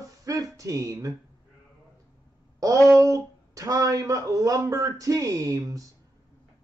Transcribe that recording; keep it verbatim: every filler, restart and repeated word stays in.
fifteen, all-time lumber teams.